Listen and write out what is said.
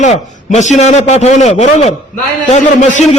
Machine आणा पाठवलं, बरोबर? त्यानंतर मशीन.